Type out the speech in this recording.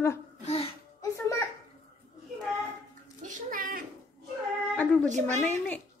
Lah. Aduh, bagaimana ini?